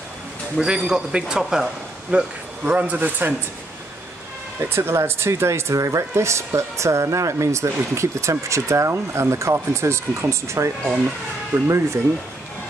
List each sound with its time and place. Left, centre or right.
0.6 s a man's voice: centre
2.0 s speech: centre
2.7 s speech: right
4.6 s speech: right